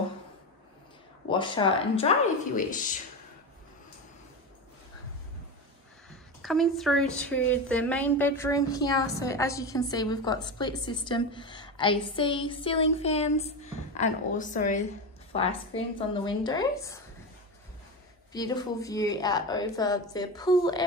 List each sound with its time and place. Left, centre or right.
1.3 s a woman's voice: centre
6.4 s a woman's voice: centre
18.3 s a woman's voice: centre